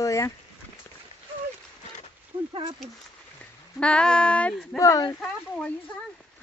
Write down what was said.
Ya. Un sapo. Ay, Me salió un sapo, ahí está.